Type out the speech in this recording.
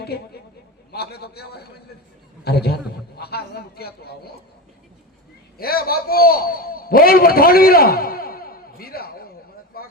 કે? મારે તો કહેવાય એમ જ નથી. અરે જા તું. બહાર હું કહેતો આવું. હે બાપુ. બોલ પ્રધાન વીરા. વીરા, ઓહો, મને.